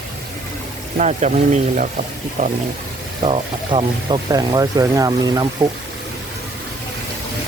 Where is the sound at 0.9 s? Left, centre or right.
Right.